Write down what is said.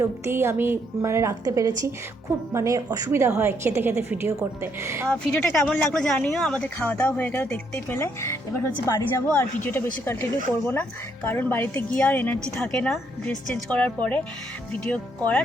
অবধি আমি মানে রাখতে পেরেছি। খুব মানে অসুবিধা হয় খেতে খেতে ভিডিও করতে। ভিডিওটা কেমন লাগলো জানিও। আমাদের খাওয়া দাওয়া হয়ে গেল, দেখতেই পেলে। এবার হচ্ছে বাড়ি যাব, আর ভিডিওটা বেশি কন্টিনিউ করবো না, কারণ বাড়িতে গিয়ে আর এনার্জি থাকে না ড্রেস চেঞ্জ করার পরে ভিডিও করার।